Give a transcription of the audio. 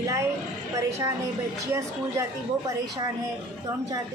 महिलाएं परेशान है, बच्चियां स्कूल जाती वो परेशान है। तो हम चाहते।